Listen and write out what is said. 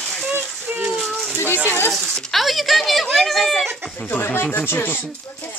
Thank you. Did you see this? Oh, you got me the ornament! Go ahead, that's yours.